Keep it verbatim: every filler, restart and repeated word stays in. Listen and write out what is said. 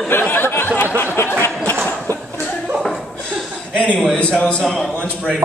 Anyways, I was on my lunch break.